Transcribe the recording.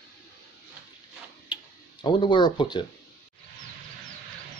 I wonder where I put it.